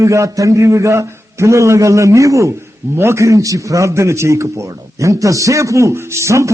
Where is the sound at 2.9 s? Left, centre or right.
Right.